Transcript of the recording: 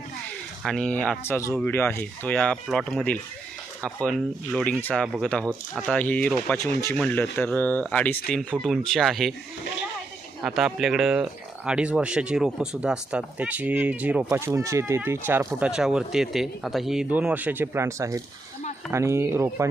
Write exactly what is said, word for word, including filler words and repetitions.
आणि आजचा जो व्हिडिओ आहे तो या प्लॉटमधील आपण लोडिंगचा बघत आहोत. आता ही रोपाची उंची म्हणलं तर अडीच तीन फूट उंची आहे. आता आपल्याकडं अडीच वर्षाची रोपंसुद्धा असतात, त्याची जी रोपाची उंची येते ती चार फुटाच्या वरती येते. आता ही दोन वर्षाचे प्लांट्स आहेत आणि रोपां.